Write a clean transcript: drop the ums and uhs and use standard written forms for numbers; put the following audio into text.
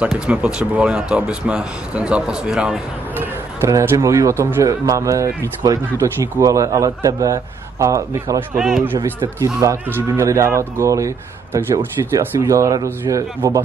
Tak, jak jsme potřebovali na to, aby jsme ten zápas vyhráli. Trenéři mluví o tom, že máme víc kvalitních útočníků, ale tebe a Michala Škodu, že vy jste ti dva, kteří by měli dávat góly, takže určitě asi udělal radost, že oba